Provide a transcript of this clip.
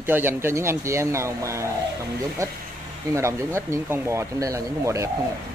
Dành cho những anh chị em nào mà đồng vốn ít, nhưng mà đồng vốn ít, những con bò trong đây là những con bò đẹp không ạ?